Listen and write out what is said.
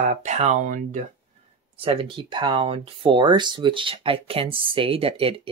pound, 70 pound force, which I can say that it